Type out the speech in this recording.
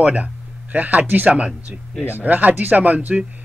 Re hatisa mantswe. Re hatisa mantswe.